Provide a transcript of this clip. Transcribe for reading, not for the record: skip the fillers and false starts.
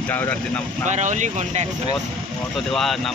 নাম? बरौली गोंडा एक्सप्रेस। वो तो देवा नाम।